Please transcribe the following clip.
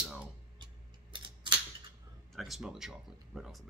So I can smell the chocolate right off the bat.